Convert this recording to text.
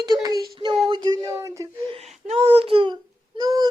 Oldu kız? Ne oldu? Ne oldu? Ne oldu? Ne oldu?